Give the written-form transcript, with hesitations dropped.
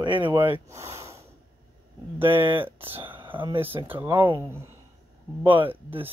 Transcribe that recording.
Anyway, that I'm missing cologne, but the